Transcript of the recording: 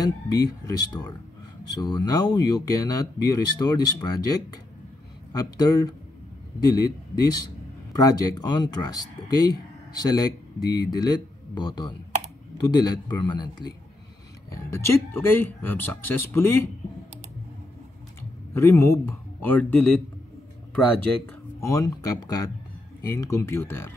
Can't be restored. So now you cannot be restored this project after delete this project on Trust. Okay, select the delete button to delete permanently. And that's it. Okay, we have successfully remove or delete project on CapCut in computer.